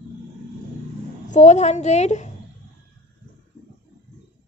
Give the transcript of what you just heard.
400.